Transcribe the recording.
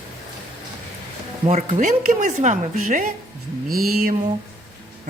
Морквинки ми з вами вже вміємо.